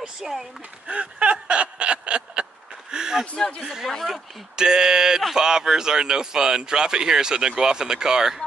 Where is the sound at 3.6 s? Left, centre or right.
Centre.